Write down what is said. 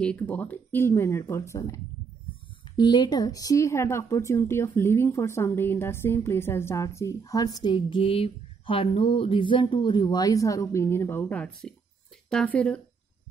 اک بہت ال مینرڈ پرسن ہے۔ Later، she had the opportunity of living for some day in the same place as Darcy. Her stay gave her no reason to revise her opinion about Darcy. تاں فیر۔